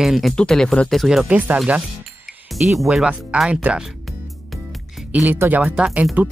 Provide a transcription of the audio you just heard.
en tu teléfono, te sugiero que salgas y vuelvas a entrar. Y listo, ya va a estar en tu